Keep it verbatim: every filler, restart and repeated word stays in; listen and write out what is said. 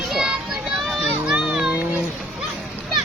Hmm.